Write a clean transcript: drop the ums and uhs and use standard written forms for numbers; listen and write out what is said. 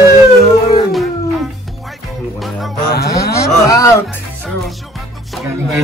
Out! Galing.